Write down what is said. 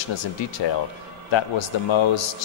In detail, that was the most.